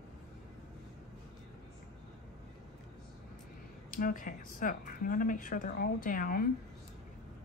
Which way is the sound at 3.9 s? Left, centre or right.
Left.